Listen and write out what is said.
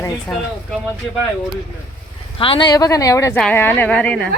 कमालचे bye original. हा ना, हे बघा ना, एवढ्या जाळ्या आल्या, भारी ना.